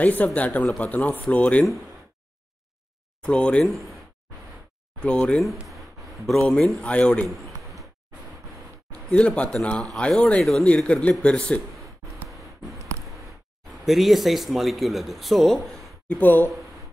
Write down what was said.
Size of the ஆட்டமில் பார்த்தோன்னா fluorine, fluorine, chlorine, bromine, iodine. இதில் பார்த்தோன்னா அயோடைடு வந்து இருக்கிறதுலே பெருசு, பெரிய சைஸ் மாலிக்யூல் அது. ஸோ இப்போது